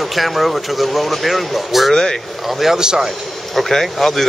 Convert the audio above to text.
Camera over to the roller bearing blocks. Where are they? On the other side. Okay, I'll do